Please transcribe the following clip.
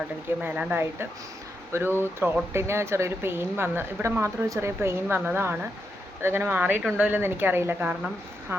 എനിക്ക് മേലാണ്ടായിട്ട് ഒരു ത്രോട്ടിന് ചെറിയൊരു പെയിൻ വന്ന്, ഇവിടെ മാത്രം ഒരു ചെറിയ പെയിൻ വന്നതാണ്. അതങ്ങനെ മാറിയിട്ടുണ്ടോ ഇല്ലെന്ന് എനിക്കറിയില്ല. കാരണം